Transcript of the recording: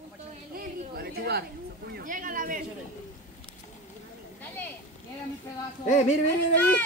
Dale, Chugar. Llega la vez. Dale. Mire, mire, mire ahí.